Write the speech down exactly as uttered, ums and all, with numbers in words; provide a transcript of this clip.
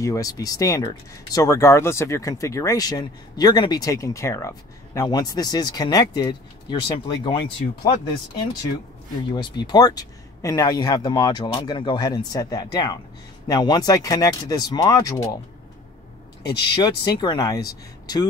U S B standard. So regardless of your configuration, you're gonna be taken care of. Now, once this is connected, you're simply going to plug this into your U S B port, and now you have the module. I'm gonna go ahead and set that down. Now, once I connect this module, it should synchronize to